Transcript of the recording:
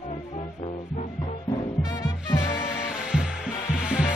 (no speech)